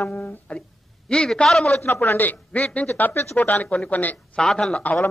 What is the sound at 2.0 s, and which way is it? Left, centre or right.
A man's voice, left.